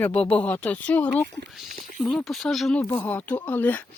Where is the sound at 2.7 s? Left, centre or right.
Left.